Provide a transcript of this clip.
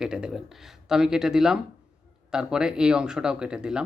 কেটে দেবেন। তো আমি কেটে দিলাম, তারপরে এই অংশটাও কেটে দিলাম।